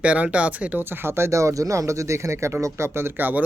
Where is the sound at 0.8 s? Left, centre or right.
Right.